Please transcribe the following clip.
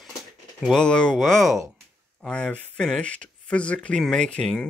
Well, oh well, I have finished physically making